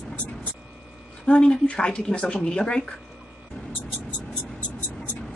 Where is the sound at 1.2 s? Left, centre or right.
Centre.